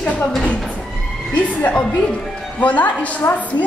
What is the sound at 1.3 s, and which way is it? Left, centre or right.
A woman's voice, left.